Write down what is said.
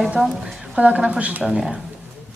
خدا کنه خوشتان بیایه.